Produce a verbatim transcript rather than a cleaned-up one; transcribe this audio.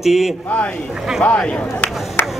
Vai, vai.